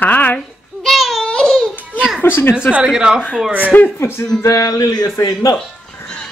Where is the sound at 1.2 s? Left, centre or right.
Centre.